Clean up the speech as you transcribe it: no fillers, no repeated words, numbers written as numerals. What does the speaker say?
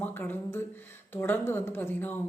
தொடர்ந்து வந்து பார்த்திங்கன்னா.